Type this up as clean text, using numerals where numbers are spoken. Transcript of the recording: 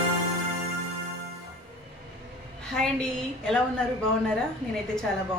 Hi అండి, ఎలా ఉన్నారు? బాగున్నారా? నేనైతే చాలా బాగున్నాను.